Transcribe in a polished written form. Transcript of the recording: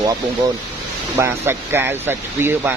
រាប់បងប្អូនបាទសាច់កាវសាច់ទ្វារបាទ។